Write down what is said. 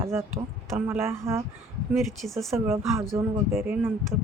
जातो. तर मला हा मिरचीचं सगळं भाजून वगैरे नंतर.